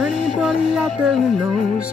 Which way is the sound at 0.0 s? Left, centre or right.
Centre.